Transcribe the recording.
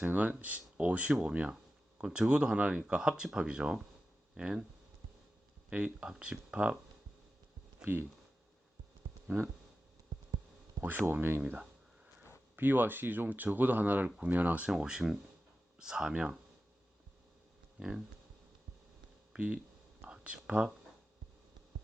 학생은 55명. 그럼 적어도 하나니까 합집합이죠. N A 합집합 B는 55명입니다. B와 C 중 적어도 하나를 구매한 학생 54명. N B 합집합.